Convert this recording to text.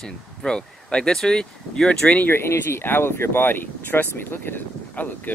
Bro, like literally, you're draining your energy out of your body. Trust me, look at it. I look good.